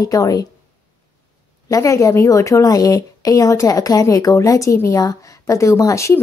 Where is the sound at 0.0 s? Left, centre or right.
Left.